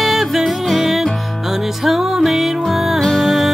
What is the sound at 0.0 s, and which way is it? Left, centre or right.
Music, centre.